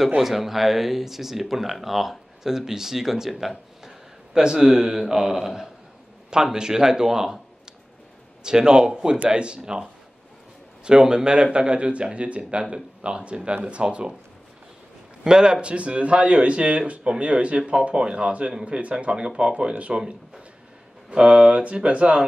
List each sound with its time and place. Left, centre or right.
0.2 s speech: centre
8.5 s speech: centre
10.9 s speech: centre
15.2 s speech: right
17.6 s speech: centre